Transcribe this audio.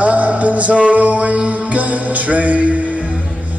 Happens on a weekend train.